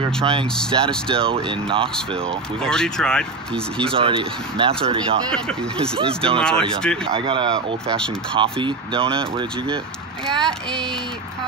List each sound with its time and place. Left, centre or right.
0.0 s speech: right
2.6 s speech: centre
3.9 s speech: right
5.9 s speech: right
6.4 s speech: centre
7.2 s speech: centre
10.2 s speech: centre